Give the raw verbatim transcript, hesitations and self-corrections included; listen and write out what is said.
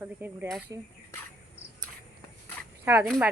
ওদিকে ঘুরে আসি। সারাদিন বাড়ি।